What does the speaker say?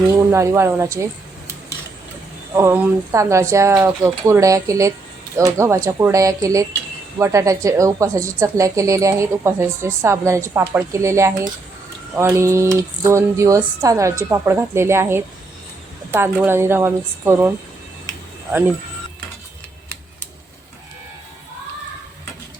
उन्हाळी वाळवणाचे तांदळाच्या कुरडया केलेत, गव्हाच्या कुरडया केलेत, बटाट्याचे उपासाचे चकल्या केलेले आहेत, उपासाचे साबुदाण्याचे पापड केलेले आहेत आणि 2 दिवस तांदळाचे पापड घातलेले आहेत, तांदूळ आणि रवा मिक्स करून. आणि.